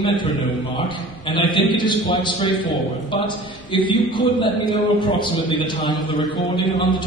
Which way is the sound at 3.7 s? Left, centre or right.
Centre.